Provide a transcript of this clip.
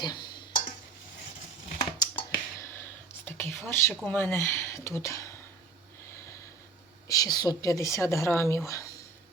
Ось такий фаршик у мене тут 650 грамів.